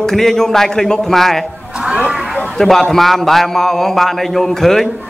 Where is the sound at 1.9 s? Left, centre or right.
Right.